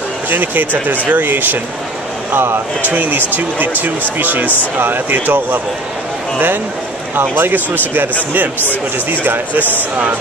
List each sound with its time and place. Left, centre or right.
0.3 s speech: right
2.3 s speech: right
2.8 s speech: right
9.1 s speech: right